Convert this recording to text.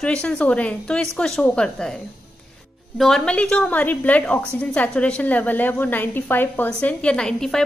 Fluctuations हो रहे हैं, तो इसको शो करता है। नॉर्मली जो हमारी blood oxygen saturation level है वो 95% या 95।